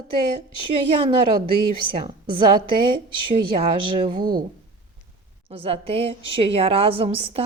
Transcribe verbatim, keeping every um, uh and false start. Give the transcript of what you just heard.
Те, що я народився, за те, що я живу, за те, що я разом з